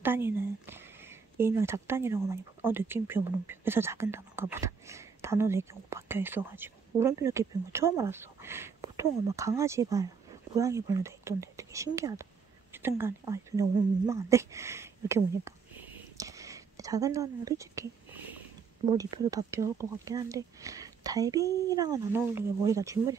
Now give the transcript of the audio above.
작단이는 일명 작단이라고 많이 부르. 느낌표, 물음표. 그래서 작은 단어인가 보다. 단어도 이렇게 박혀 있어가지고. 물음표, 느낌표인 거 처음 알았어. 보통은 막 강아지 발, 고양이 발로 돼 있던데 되게 신기하다. 어쨌든 간에, 아, 근데 너무 민망한데? 이렇게 보니까. 작은 단어는 솔직히 뭘 입혀도 다 귀여울 것 같긴 한데 달비랑은 안 어울리게 머리가 뒷머리.